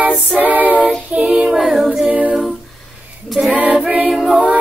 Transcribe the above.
Said he will do. And every morning.